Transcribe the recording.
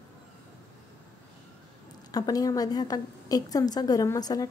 आपण यामध्ये आता 1 चमचा गरम मसाला.